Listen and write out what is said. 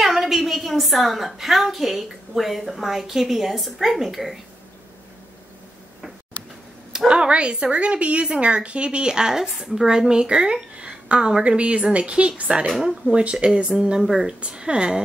I'm going to be making some pound cake with my KBS Breadmaker. Alright, so we're going to be using our KBS Breadmaker. We're going to be using the cake setting, which is number 10.